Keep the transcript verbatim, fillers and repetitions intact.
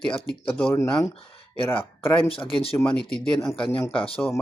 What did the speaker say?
At diktador ng Iraq. Crimes against humanity din ang kanyang kaso.